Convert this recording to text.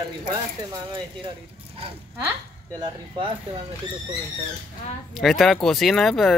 La rifaste, me van a decir ahorita. ¿Ah? Te la rifaste, van a decir los comentarios. Ah, sí. Ahí está la cocina, pero